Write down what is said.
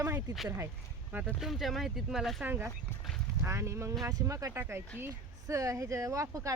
माहितीत तर आहे, मग आता तुमच्या माहितीत मला सांगा. आणि मग अशी मका टाकायची, ह्याच्या वाफ.